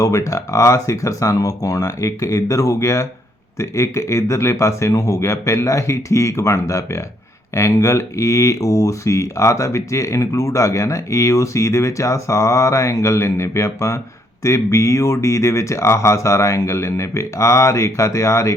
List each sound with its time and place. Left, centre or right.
0.0 s speech: left